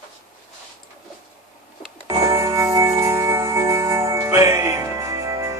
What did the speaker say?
Babe.